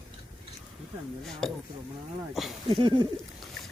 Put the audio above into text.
அந்த மாதிரி ஆட விட்டு ரொம்ப நாளாக ஆச்சுடா.